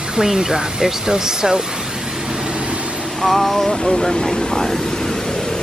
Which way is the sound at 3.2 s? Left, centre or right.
Centre.